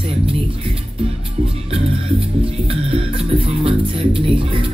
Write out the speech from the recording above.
Technique. Coming from my technique.